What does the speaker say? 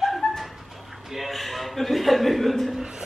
Yeah, well. Good head movement.